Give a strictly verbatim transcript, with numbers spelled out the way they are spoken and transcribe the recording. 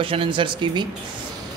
Question answers की भी।